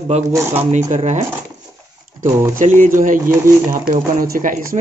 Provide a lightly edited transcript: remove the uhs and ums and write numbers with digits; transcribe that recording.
Bug वो काम नहीं कर रहा है। तो चलिए जो है ये भी यहाँ पे ओपन हो चुका है। इसमें।